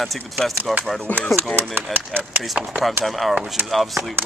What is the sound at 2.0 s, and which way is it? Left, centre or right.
Speech, right.